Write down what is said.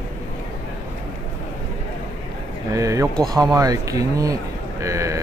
横浜駅に、